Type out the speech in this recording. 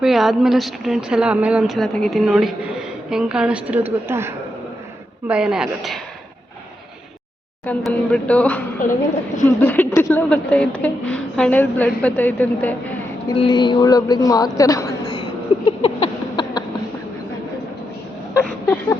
ಆದಮೇಲೆ ಸ್ಟೂಡೆಂಟ್ಸ್ ಎಲ್ಲ ಆಮೇಲೆ ಒಂದ್ಸಲ ತೆಗಿತೀನಿ ನೋಡಿ. ಹೆಂಗೆ ಕಾಣಿಸ್ತಿರೋದು ಗೊತ್ತಾ? ಭಯನೇ ಆಗುತ್ತೆ ಅಂತ ಅಂದ್ಬಿಟ್ಟು ಬ್ಲಡ್ ಎಲ್ಲ ಬರ್ತೈತೆ, ಹಣೆಲಿ ಬ್ಲಡ್ ಬರ್ತೈತಂತೆ. ಇಲ್ಲಿ ಇವಳೊಬ್ಳಿಗೆ ಮಾರ್ಕ್ ಥರ.